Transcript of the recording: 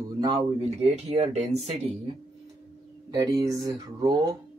Now we will get here density, that is rho.